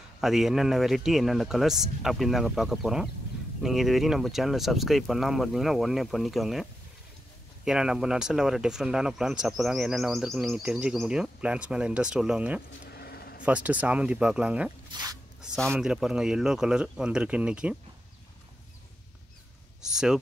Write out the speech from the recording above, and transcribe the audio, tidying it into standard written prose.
அது என்னென்ன வெரைட்டி, என்னென்ன கலர்ஸ் அப்படின்னு தாங்க பார்க்க போகிறோம். நீங்கள் இது வரையும் நம்ம சேனலை சப்ஸ்கிரைப் பண்ணாமல் இருந்தீங்கன்னா உடனே பண்ணிக்கோங்க. ஏன்னா நம்ம நர்சரியில் வர டிஃப்ரெண்ட்டான பிளான்ட்ஸ் அப்போ தாங்க என்னென்ன வந்திருக்குன்னு நீங்கள் தெரிஞ்சிக்க முடியும். பிளான்ட்ஸ் மேலே இன்ட்ரெஸ்ட் உள்ளவங்க ஃபஸ்ட்டு சாமந்தி பார்க்கலாங்க. சாமந்தியில் பாருங்கள், எல்லோ கலர் வந்திருக்கு இன்றைக்கி. சிவப்பு.